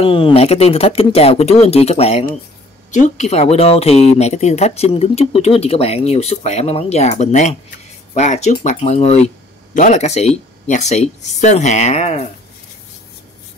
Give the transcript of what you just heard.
Mẹ Cái Tiên Thử Thách kính chào cô chú anh chị các bạn. Trước khi vào video thì Mẹ Cái Tiên Thử Thách xin kính chúc cô chú anh chị các bạn nhiều sức khỏe, may mắn và bình an. Và trước mặt mọi người đó là ca sĩ, nhạc sĩ Sơn Hạ.